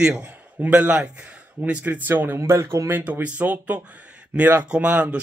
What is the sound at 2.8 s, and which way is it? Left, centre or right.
Speech, right.